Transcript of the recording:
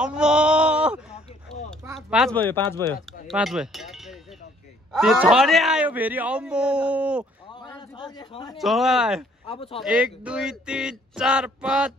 अम्मो, पाँच भयो, पाँच भयो, पाँच भयो। त्यो छ नै आयो फेरि। अम्बो, छ आयो। 1, 2, 3, 4, 5।